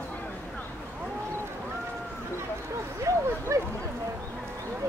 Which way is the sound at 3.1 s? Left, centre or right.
Right.